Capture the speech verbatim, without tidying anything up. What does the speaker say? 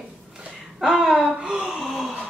Ah.